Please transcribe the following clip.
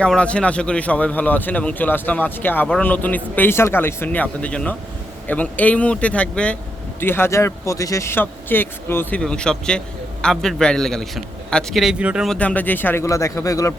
কেমন আছেন? আশা করি সবাই ভালো আছেন। এবং চলে আসলাম আজকে আবারও নতুন স্পেশাল কালেকশন নিয়ে আপনাদের জন্য। এবং এই মুহূর্তে থাকবে 2025-এর সবচেয়ে এক্সক্লুসিভ এবং সবচেয়ে update bridal collection. আজকের এই ভিডিওটার মধ্যে আমরা যে শাড়িগুলো দেখাবো এগুলোর